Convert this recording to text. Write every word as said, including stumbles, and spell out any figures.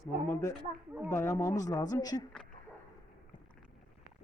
Normalde dayamamız lazım ki.